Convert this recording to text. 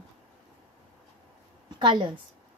Colors.